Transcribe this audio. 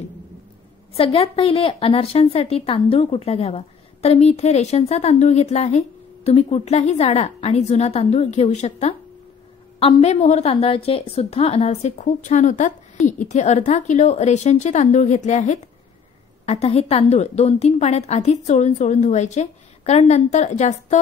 सगळ्यात पहिले अनारशांसाठी तांदूळ कुठला घ्यावा, तर मी इथे रेशनचा तांदूळ घेतला आहे. तुम्ही कुठलाही जाडा आणि जुना तांदूळ घेऊ शकता. आंबे मोहर तांदळाचे सुद्धा अनारसे खूप छान होतात. इथे अर्धा किलो रेशनचे तांदूळ घेतले आहेत. आता हे तांदूळ 2-3 पाण्यात आधीच चोळून चोळून धुवायचे, कारण नंतर जास्त.